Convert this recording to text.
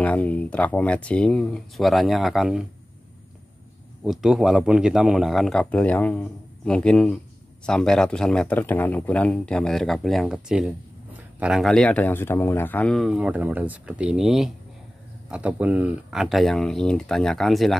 Dengan trafo matching suaranya akan utuh walaupun kita menggunakan kabel yang mungkin sampai ratusan meter dengan ukuran diameter kabel yang kecil. Barangkali ada yang sudah menggunakan model-model seperti ini ataupun ada yang ingin ditanyakan, silahkan.